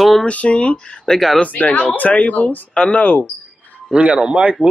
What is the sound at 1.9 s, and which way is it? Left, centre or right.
Speech, left.